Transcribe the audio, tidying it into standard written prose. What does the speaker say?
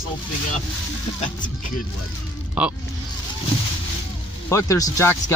Whole thing up. That's a good one. Oh. Look, there's a Jack's.